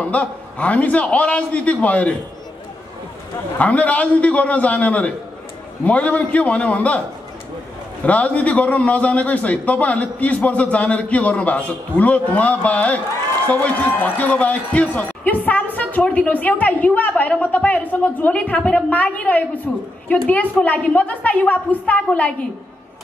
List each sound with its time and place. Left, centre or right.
0.0 s a man's voice: centre
3.5 s a man's voice: centre
8.0 s a man's voice: centre